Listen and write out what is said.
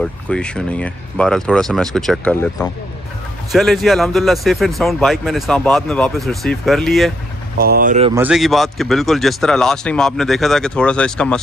कोई इशू नहीं है। बहरहाल थोड़ा सा मैं इसको चेक कर लेता हूँ। चले जी, अल्हम्दुलिल्लाह safe and sound bike मैंने इस्लामाबाद में वापस रिसीव कर ली है। और मज़े की बात कि बिल्कुल जिस तरह लास्ट टाइम आपने देखा था कि थोड़ा सा इसका।